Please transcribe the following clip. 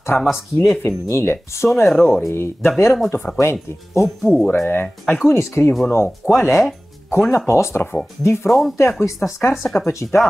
tra maschile e femminile. Sono errori davvero molto frequenti. Oppure alcuni scrivono qual è con l'apostrofo. Di fronte a questa scarsa capacità